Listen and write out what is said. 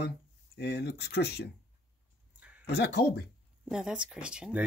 And looks Christian. Or is that Colby? No, that's Christian.